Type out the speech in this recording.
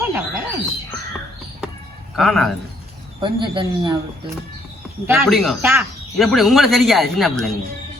காணாது. கொஞ்சம் தண்ணியா விட்டு. எப்படிங்க? இது எப்படி உங்களை தெரியாது சின்ன பிள்ளை நீங்க.